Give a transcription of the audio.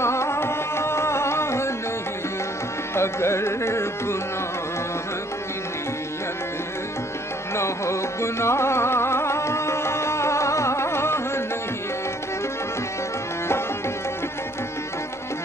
नहीं, अगर गुनाह की नीयत न हो गुनाह नहीं।